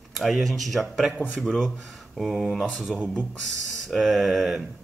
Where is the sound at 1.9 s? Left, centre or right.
Centre.